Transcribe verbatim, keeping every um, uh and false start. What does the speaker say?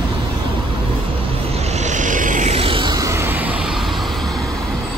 (no speech)